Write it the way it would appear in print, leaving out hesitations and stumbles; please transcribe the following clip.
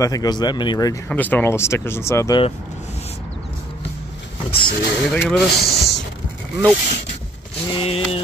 I think goes to that mini rig. I'm just throwing all the stickers inside there. Let's see, anything under this? Nope. And